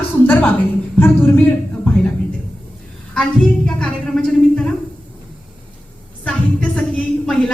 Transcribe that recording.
सुंदर बाब आहे, फार दुर्मिळ पाहायला मिळते. आणखी एक या कार्यक्रमाच्या निमित्तानं साहित्य सखी महिला.